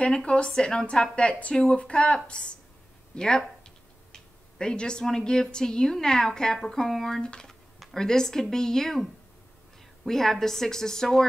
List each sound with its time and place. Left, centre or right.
0.0 s a woman's voice: left
4.1 s a sound: centre
5.0 s a woman's voice: centre
10.0 s a woman's voice: centre